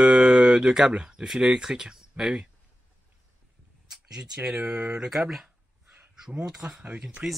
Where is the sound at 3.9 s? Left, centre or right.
Centre.